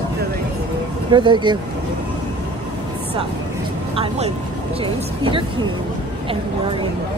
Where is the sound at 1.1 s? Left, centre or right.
Centre.